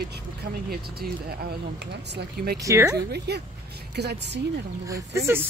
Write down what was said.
We're coming here to do the hour-long class, like you make your own jewelry. Yeah, because I'd seen it on the way through. This is